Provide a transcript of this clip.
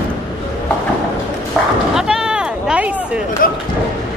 가자! 나이스!